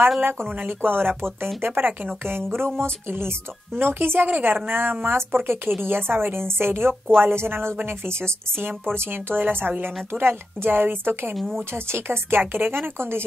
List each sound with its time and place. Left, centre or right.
0.2 s speech: right
0.5 s speech: right
11.3 s speech: centre
11.7 s speech: right